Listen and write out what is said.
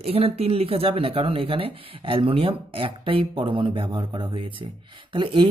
এখানে 3 লেখা যাবে না, কারণ এখানে অ্যালুমিনিয়াম একটাই পরমাণু ব্যবহার করা হয়েছে। তাহলে এই